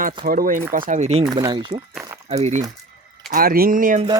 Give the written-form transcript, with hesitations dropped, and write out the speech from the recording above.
થડ હોય એની પાસે આવી રિંગ બનાવીશું. આવી રિંગ, આ રિંગની અંદર.